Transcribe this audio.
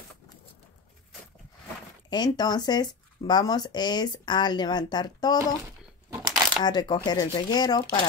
Entonces vamos es a levantar todo, a recoger el reguero para